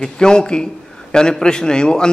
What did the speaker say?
क्योंकि यानी प्रश्न नहीं, वो।